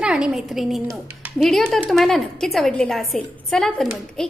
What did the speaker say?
आणि मैत्रिणींनो, व्हिडिओ तर तुम्हाला नक्कीच आवडलेला असेल. चला तर मग एक